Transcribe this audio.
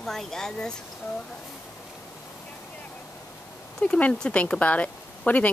My God, that's so hard. Take a minute to think about it. What do you think?